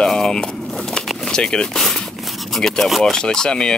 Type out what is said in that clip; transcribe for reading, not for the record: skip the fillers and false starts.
Take it and get that washed. So they sent me